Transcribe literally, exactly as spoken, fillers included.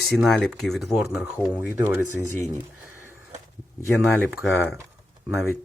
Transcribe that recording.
Всі наліпки від Warner Home Video ліцензійні. Є наліпка навіть.